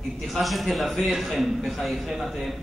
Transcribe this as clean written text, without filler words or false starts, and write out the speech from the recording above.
היא פתיחה שתלווה אתכם בחייכם אתם.